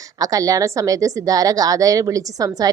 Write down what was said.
ആ കല്യാണ സമയത്ത് സിതാര ഗാഥയെ വിളിച്ച്.